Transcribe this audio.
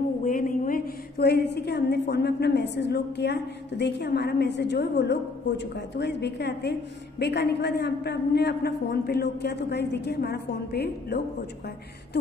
वो हुए नहीं हुए। तो गाइस जैसे कि हमने फ़ोन में अपना मैसेज लॉक किया तो देखिए हमारा मैसेज जो है वो लॉक हो चुका है। तो गाइस बैक आते हैं, बैक आने के बाद यहाँ पर हमने अपना फ़ोन पे लॉक किया तो गाइस देखिए हमारा फ़ोन पे लॉक हो चुका है। तो।